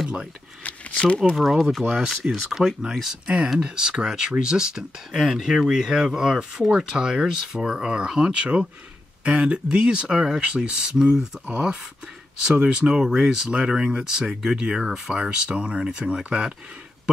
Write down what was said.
Headlight. So overall the glass is quite nice and scratch resistant. And here we have our four tires for our Honcho, and these are actually smoothed off, so there's no raised lettering that say Goodyear or Firestone or anything like that.